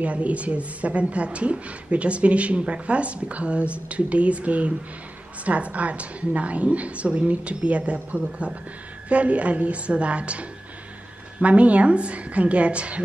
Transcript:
It is 7:30. We're just finishing breakfast because today's game starts at 9, so we need to be at the Polo Club fairly early so that my minions can get